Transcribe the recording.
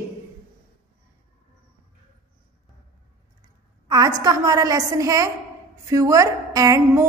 आज का हमारा लेसन है fewer and more.